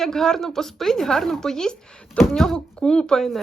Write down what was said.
Як гарно поспить, гарно поїсть, то в нього купа енергії.